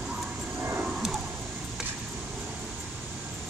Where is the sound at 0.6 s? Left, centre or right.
Right.